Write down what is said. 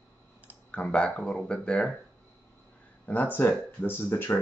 Come back a little bit there. And that's it. This is the tray.